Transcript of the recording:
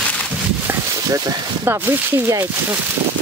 Вот это? Да, бычьи яйца.